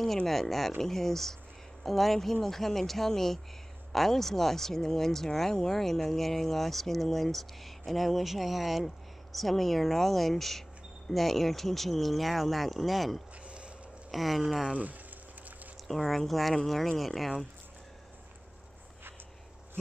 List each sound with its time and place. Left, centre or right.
0.3 s speech: centre
14.8 s a sound: right
15.9 s speech: centre